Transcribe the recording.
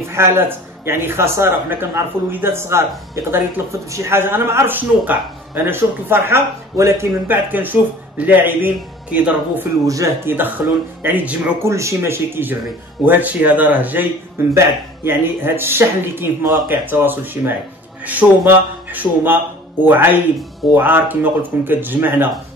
في حاله يعني خسارة، وحنا كنعرفوا الوليدات الصغار يقدر يتلفظ بشي حاجة. أنا ما عرفتش شنو وقع، أنا شفت الفرحة ولكن من بعد كنشوف اللاعبين كيضربوا في الوجه، كيدخلوا، يعني تجمعوا كل شيء ماشي كيجري. وهذا الشيء هذا راه جاي من بعد يعني هذا الشحن اللي كاين في مواقع التواصل الاجتماعي. حشومه حشومه وعيب وعار كما قلت لكم كتجمعنا.